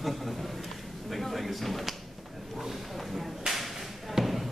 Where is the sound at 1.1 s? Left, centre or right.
Centre.